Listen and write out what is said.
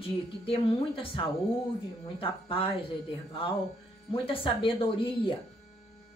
Que dê muita saúde, muita paz, Ederval, muita sabedoria.